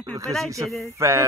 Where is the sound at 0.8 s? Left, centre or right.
Right.